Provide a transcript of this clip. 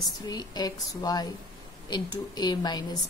3xy into a minus.